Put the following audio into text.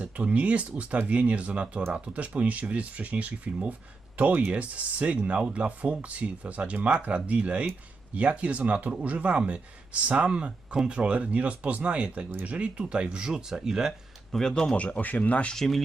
To nie jest ustawienie rezonatora, to też powinniście wiedzieć z wcześniejszych filmów. To jest sygnał dla funkcji, w zasadzie makra delay, jaki rezonator używamy. Sam kontroler nie rozpoznaje tego. Jeżeli tutaj wrzucę ile? No wiadomo, że 18